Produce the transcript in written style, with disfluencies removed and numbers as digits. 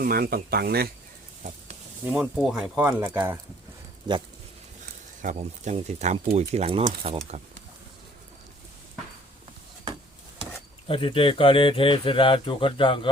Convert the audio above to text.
มันปังๆนะครับนิมนต์ปู่ใหายพรแล้วก็ อยาก ครับผมจังสิถามปู่อีกที่หลังเนาะครับผมครับ อติเตกาเลเทสราจุขตัง